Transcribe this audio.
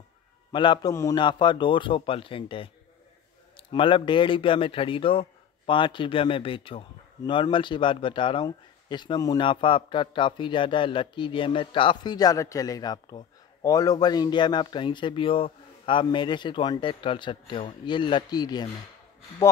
मतलब आप तो मुनाफा 200% है। मतलब 1.5 रुपया में खरीदो, 5 रुपया में बेचो। नॉर्मल सी बात बता रहा हूँ, इसमें मुनाफा आपका काफ़ी ज़्यादा है। लकी गेम है, काफ़ी ज़्यादा चलेगा आपको। ऑल ओवर इंडिया में आप कहीं से भी हो, आप मेरे से कांटेक्ट कर सकते हो। ये लकी गेम है।